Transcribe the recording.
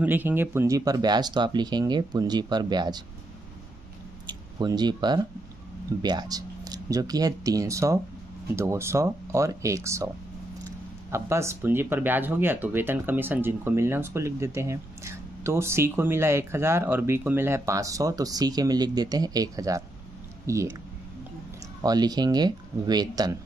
हम लिखेंगे पूंजी पर ब्याज, तो आप लिखेंगे पूंजी पर ब्याज, पूंजी पर ब्याज जो कि है 300, 200 और 100। अब बस पूंजी पर ब्याज हो गया, तो वेतन कमीशन जिनको मिलना है उसको लिख देते हैं। तो सी को मिला 1000 और बी को मिला है 500, तो सी के में लिख देते हैं 1000 ये, और लिखेंगे वेतन।